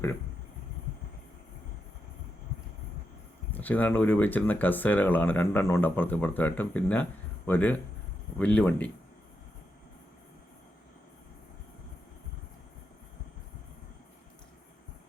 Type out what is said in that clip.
ശ്രീനാരായണ ഗുരു ഉപയോഗിച്ചിരുന്ന കസേരകളാണ് രണ്ടെണ്ണം ഉണ്ട് അപ്പുറത്തും ഇപ്പുറത്തുമായിട്ടും. പിന്നെ ഒരു വില്ലുവണ്ടി.